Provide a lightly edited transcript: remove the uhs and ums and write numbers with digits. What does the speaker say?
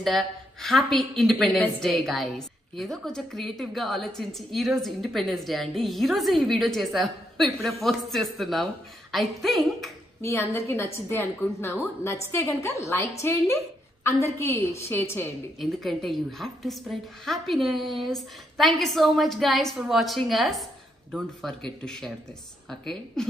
Happy Independence Day, guys. ఏదో కొంచెం creative గా ఆలోచించి ఈ రోజు ఇండిపెండెన్స్ డే అండి, ఈ రోజు ఈ వీడియో చేసాము, ఇప్పుడే పోస్ట్ చేస్తున్నాము. I think మీ అందరికీ నచ్చిద్దే అనుకుంటున్నాము. నచ్చితే కనుక లైక్ చేయండి, అందరికీ షేర్ చేయండి. ఎందుకంటే you have to spread happiness. Thank you so much, guys, for watching us. Don't forget to share this, okay?